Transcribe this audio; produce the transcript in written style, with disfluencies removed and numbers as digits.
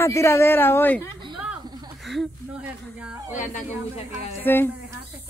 Tiradera hoy. No, eso ya. Hoy andan con mucha tiradera. Sí.